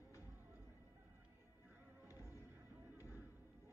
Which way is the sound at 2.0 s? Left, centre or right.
Right.